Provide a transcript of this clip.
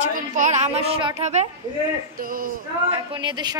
কিছুক্ষণ পর আমার শট হবে, তো এখন এদের শট।